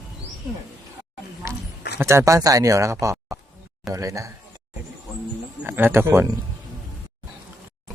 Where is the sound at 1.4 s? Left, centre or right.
Right.